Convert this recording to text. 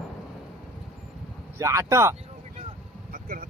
जाटा.